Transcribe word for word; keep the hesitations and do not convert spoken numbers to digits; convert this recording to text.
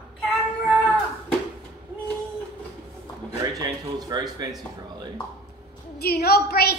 Camera! Me. Be very gentle, it's very expensive, Riley. Do not break.